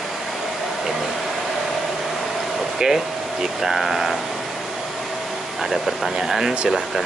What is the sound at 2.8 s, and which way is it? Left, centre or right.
Speech, centre.